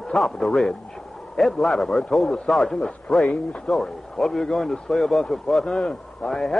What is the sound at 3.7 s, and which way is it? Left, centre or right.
Speech, centre.